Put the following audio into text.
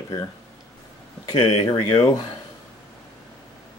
Here. Okay, here we go.